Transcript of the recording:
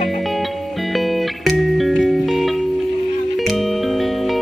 (no speech)